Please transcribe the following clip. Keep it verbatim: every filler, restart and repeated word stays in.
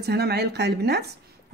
هنا معلقه البنات.